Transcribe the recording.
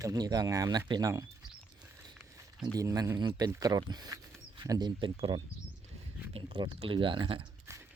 ตรงนี้ก็งามนะพี่น้อง ดินมันเป็นกรด ดินเป็นกรด เป็นกรดเกลือนะฮะ